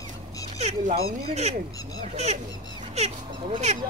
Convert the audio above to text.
লাউ নিয়ে গেছে।